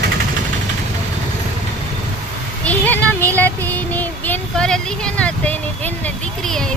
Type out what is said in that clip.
ઈ હે ને મિલાતી ની બેન કરેલી હે ને, તો એની બેન ને દીકરી આવી.